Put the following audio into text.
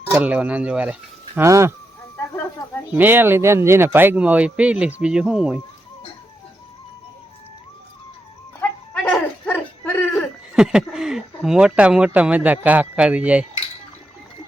કરી લેવાના અંજવારે. હા, મેં લીધે ને જેને ભાગમાં હોય પી લઈશ, બીજું શું હોય. મોટા મોટા બધા કા કરી જાય.